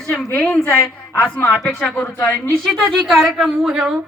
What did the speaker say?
वेईन जाय, आस म अपेक्षा करू छू। आणि निश्चितच ई कार्यक्रम ऊ हेणू।